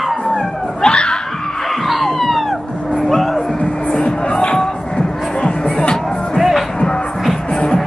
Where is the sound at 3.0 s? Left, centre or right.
Centre.